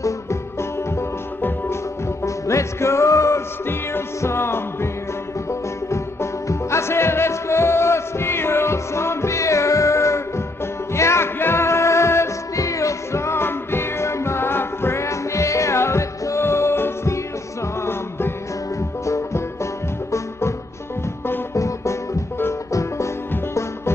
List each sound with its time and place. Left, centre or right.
0.0 s music: left
2.2 s music: left
5.9 s music: left
19.0 s music: left
21.5 s music: left